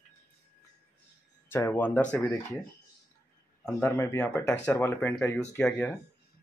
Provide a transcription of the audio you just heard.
चाहे वो अंदर से भी देखिए, अंदर में भी यहाँ पे टेक्सचर वाले पेंट का यूज़ किया गया है।